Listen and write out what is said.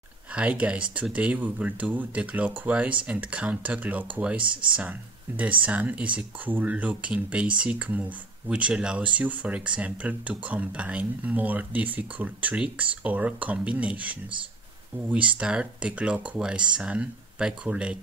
Hi guys, today we will do the clockwise and counterclockwise sun. The sun is a cool looking basic move, which allows you, for example, to combine more difficult tricks or combinations. We start the clockwise sun by collecting